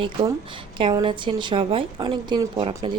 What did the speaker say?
আলাইকুম, কেমন আছেন সবাই? অনেকদিন পর আপনাদের